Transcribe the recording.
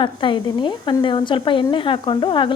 ಹಾಕ್ತಾಯಿದ್ದೀನಿ. ಒಂದು ಸ್ವಲ್ಪ ಎಣ್ಣೆ ಹಾಕ್ಕೊಂಡು.